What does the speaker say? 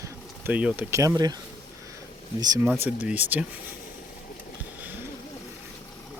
Toyota Camry 18200.